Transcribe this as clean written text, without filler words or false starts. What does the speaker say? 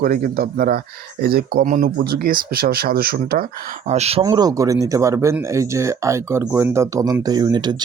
করে কিন্তু আপনারা এই যে কমন উপযোগী স্পেশাল সাজেশনটা সংগ্রহ করে নিতে পারবেন। এই যে আয়কর গোয়েন্দা তদন্ত ইউনিটের।